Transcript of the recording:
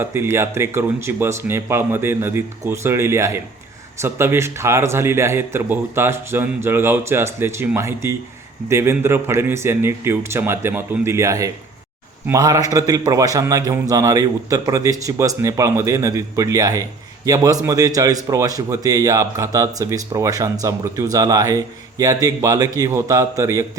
यात्रेकरूंची बस नेपाळमध्ये नदीत कोसळलेली आहे. 27 ठार झालेले आहेत, तर बहुतांश जण जळगावचे असल्याची माहिती देवेंद्र फडणवीस यांनी ट्विटच्या माध्यमातून दिली आहे. महाराष्ट्रातील प्रवाशांना घेऊन जाणारी उत्तर प्रदेशची बस नेपाळमध्ये नदीत पडली आहे. या बसमध्ये 40 प्रवासी होते. या अपघातात 26 प्रवाशांचा मृत्यू झाला आहे. यात एक बालकही होता, तर 31.